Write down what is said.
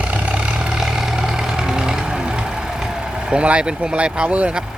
พวงมาลัยเป็นพวงมาลัย power นะครับ